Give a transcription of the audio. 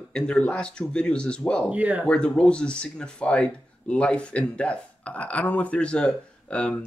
In their last two videos as well, where the roses signified life and death. I don't know if there's a